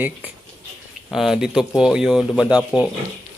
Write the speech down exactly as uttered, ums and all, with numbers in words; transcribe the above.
Uh, dito po yung dumadapo.